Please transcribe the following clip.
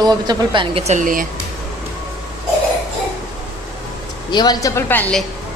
वो भी चप्पल पहन के चल रही है, ये वाली चप्पल पहन ले।